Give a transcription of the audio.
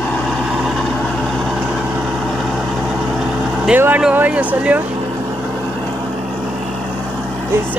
દેવાનો હોય સલ્યો.